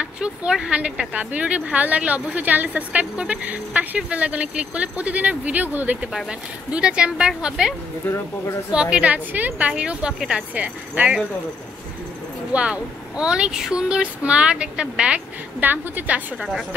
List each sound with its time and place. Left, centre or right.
0.0 s speech: centre
8.0 s speech: left
8.9 s speech: centre
12.5 s speech: centre
15.6 s speech: right
16.3 s a woman's voice: centre